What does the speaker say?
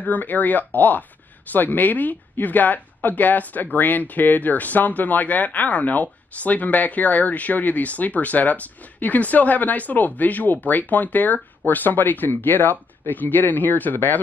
Bedroom area off. So like maybe you've got a guest, a grandkid or something like that. I don't know. Sleeping back here. I already showed you these sleeper setups. You can still have a nice little visual break point there where somebody can get up. They can get in here to the bathroom.